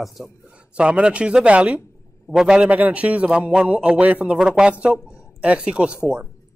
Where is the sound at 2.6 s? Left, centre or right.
Right.